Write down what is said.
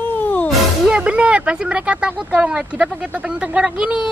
Iya bener, pasti mereka takut kalau ngeliat kita pakai topeng tengkorak ini.